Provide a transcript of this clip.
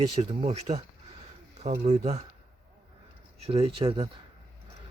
Geçirdim boşta. Kabloyu da şuraya içeriden.